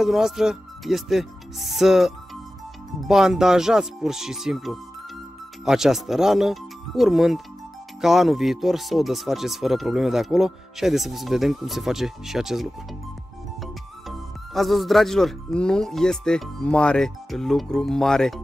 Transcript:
Dumneavoastră este să bandajați pur și simplu această rană, urmând ca anul viitor să o desfaceți fără probleme de acolo și haideți să vedem cum se face și acest lucru. Ați văzut, dragilor, nu este mare lucru, mare.